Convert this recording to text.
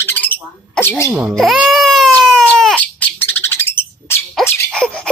Oh, malah.